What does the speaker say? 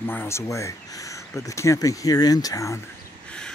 Miles away. But the camping here in town